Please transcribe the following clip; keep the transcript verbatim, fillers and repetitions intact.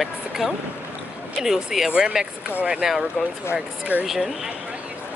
Mexico. And you'll see, we're in Mexico right now. We're going to our excursion.